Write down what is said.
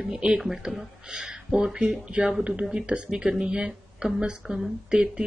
एक मरतबा। और फिर या वदूदू की तस्बीह करनी है कम अज़ कम 33।